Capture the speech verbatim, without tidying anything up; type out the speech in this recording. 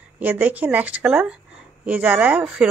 ये देखिए next colour ये जा रहा है फिर।